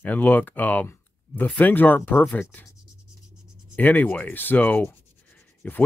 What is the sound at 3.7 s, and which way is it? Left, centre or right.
Speech, left.